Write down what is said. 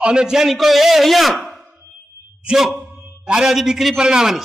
અને જ્યાં નીકળો એ અહીંયા જો તારે હજી દીકરી પરણાવવાની.